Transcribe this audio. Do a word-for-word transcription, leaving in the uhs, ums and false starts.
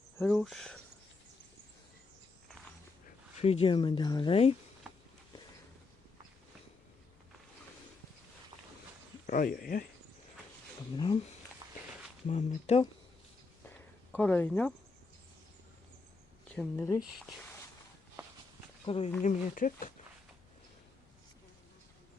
Róż. Przejdziemy dalej. Ojej. Dobra. Mamy to. Kolejna. Ciemny liść. Kolejny mieczyk.